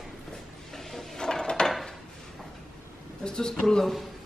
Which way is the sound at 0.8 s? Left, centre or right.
Centre.